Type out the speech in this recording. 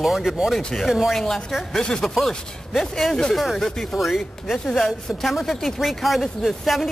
Lauren, good morning to you. Good morning, Lester. This is the first. This is the first. The 53. This is a September 53 car. This is a